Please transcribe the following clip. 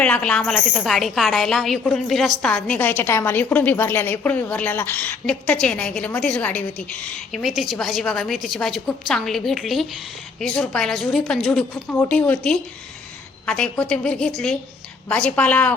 लागला आम्हाला तिथं गाडी काढायला. इकडून बी रस्ता निघायच्या टायमाला इकडून बी भरलेला, इकडून बी भरलेला, निघताच नाही गेलं, मध्येच गाडी होती. ही मेथीची भाजी बघा, मेथीची भाजी खूप चांगली भेटली, 20 रुपयाला जुडी, पण जुडी खूप मोठी होती. आता एक कोथिंबीर घेतली, भाजीपाला.